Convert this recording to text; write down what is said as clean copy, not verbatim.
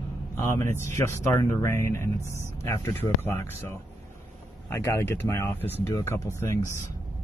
And it's just starting to rain, and it's after 2 o'clock, so I gotta get to my office and do a couple things.